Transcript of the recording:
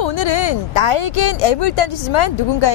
오늘은 나에겐 애물단지지만 누군가에게.